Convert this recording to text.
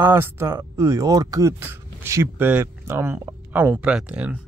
Asta îi, oricât și pe... Am un prieten.